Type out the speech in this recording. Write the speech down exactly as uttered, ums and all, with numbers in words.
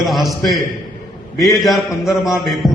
હસ્તે બે હજાર પંદરમાં ડેપો.